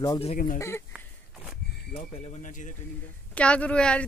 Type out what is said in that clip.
Blog जैसे कि बना रही थी, ब्लॉग पहले बनना चाहिए था ट्रेनिंग का। क्या करूँ यार।